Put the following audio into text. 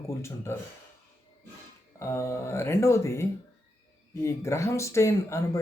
కూర్చుంటారు. రెండవది, ఈ గ్రహం స్టెయిన్ అనబడే.